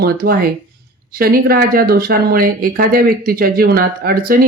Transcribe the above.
महत्त्व आहे. शनिग्रहाच्या दोषांमुळे एखाद्या व्यक्तीच्या जीवनात अडचणी.